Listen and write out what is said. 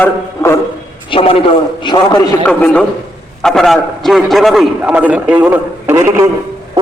সম্মানিত সহকারী শিক্ষকবৃন্দ, আপনারা যেভাবেই আমাদের এই র্যালিকে।